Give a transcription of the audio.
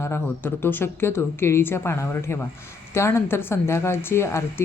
आहोत, तर तो शक्यतो केळीच्या पानावर ठेवा. त्यानंतर संध्याकाळची आरती.